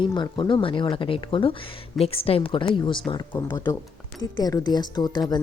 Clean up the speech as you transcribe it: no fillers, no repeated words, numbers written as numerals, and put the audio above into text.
ಮಾಡಿಕೊಂಡು ಮನೆ ಒಳಗಡೆ ಇಟ್ಕೊಂಡು ನೆಕ್ಸ್ಟ್ ಟೈಮ್ ಕೂಡ ಯೂಸ್ ಮಾಡ್ಕೊಬೋದು. ಆದಿತ್ಯ ಹೃದಯ ಸ್ತೋತ್ರ.